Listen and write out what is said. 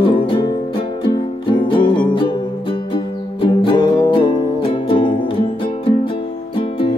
(no speech)